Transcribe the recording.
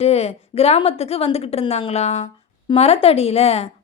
கிராமத்துக்கு வந்துக்கிட்டு இருந்தாங்களாம். மரத்தடியில்.